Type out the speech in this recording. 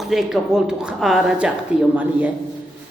Sürekli koltuk ağaracak diyorum Ali'ye.